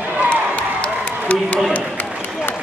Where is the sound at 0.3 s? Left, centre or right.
Left.